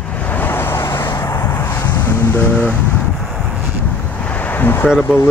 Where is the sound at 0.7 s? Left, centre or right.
Left.